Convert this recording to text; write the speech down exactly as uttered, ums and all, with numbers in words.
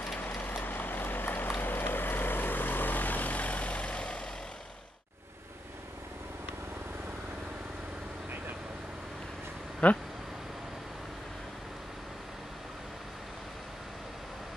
Huh?